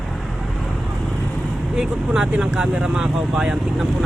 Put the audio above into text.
Ikot po natin ang camera, mga kaubayan. Tignan po.